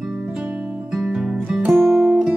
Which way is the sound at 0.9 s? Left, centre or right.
Centre.